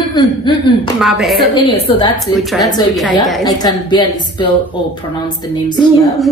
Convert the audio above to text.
My bad. So anyway, so that's it. That's why we're here. Guys. I can barely spell or pronounce the names here.